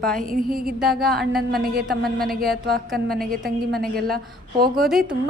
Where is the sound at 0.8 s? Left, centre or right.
Centre.